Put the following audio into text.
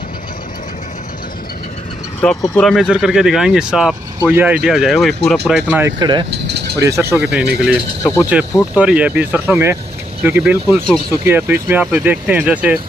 तो आपको पूरा मेजर करके दिखाएंगे, इससे आपको ये आइडिया आ जाएगा ये पूरा पूरा इतना एकड़ है और ये सरसों कितनी निकली है। तो कुछ फूट तो रही है अभी सरसों में, क्योंकि बिल्कुल सूख चुकी है। तो इसमें आप देखते हैं जैसे।